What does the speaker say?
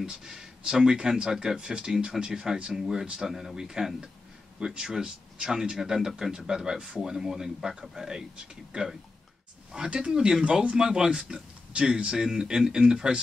Some weekends I'd get 15, 20,000 words done in a weekend, which was challenging. I'd end up going to bed about 4 in the morning, back up at 8 to keep going. I didn't really involve my wife, Jooz, in the process.